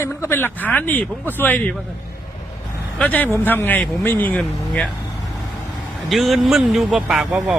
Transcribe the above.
มันก็เป็นหลักฐานดิผมก็ซวยดิว่าซั่น แล้วจะให้ผมทำไง ผมไม่มีเงินอย่างเงี้ย ยืนมึนอยู่บ่ปากบ่เว้า